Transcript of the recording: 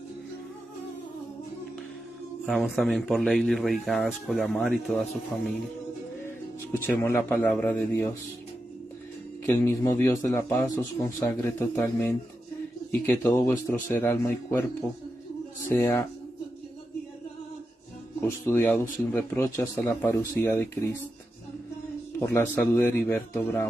Oramos también por Leili Reigadas Colamar y toda su familia. Escuchemos la palabra de Dios. Que el mismo Dios de la paz os consagre totalmente y que todo vuestro ser, alma y cuerpo sea custodiado sin reproche hasta la parusía de Cristo. Por la salud de Heriberto Bravo.